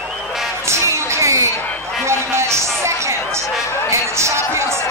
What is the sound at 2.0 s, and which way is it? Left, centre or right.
Music, right.